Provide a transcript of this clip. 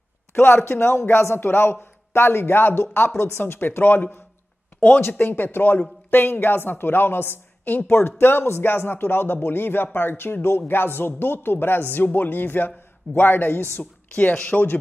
Claro que não, gás natural está ligado à produção de petróleo. Onde tem petróleo, tem gás natural. Nós importamos gás natural da Bolívia a partir do gasoduto Brasil-Bolívia. Guarda isso, que é show de